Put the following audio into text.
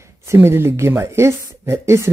Similarly gamma S, where S.